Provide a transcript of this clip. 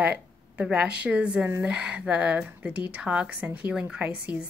The rashes and the detox and healing crises.